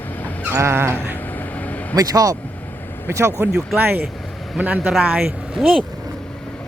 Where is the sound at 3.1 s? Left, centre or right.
Right.